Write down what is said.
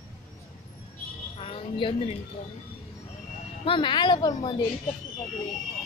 இங்கே வந்து நின்றுவாங்க. அம்மா மேலே போகிறோமா, அந்த ஹெலிகாப்டர் பார்க்குது.